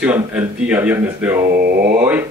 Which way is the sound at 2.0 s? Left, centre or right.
Centre.